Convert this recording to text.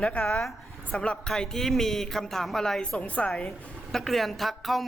นะคะสำหรับใครที่มีคำถามอะไรสงสัยนักเรียนทักเข้า